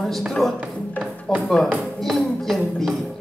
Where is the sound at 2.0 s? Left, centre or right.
Centre.